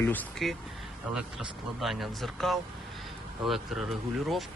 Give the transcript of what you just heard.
Пелюстки, електроскладання дзеркал, електрорегулювання.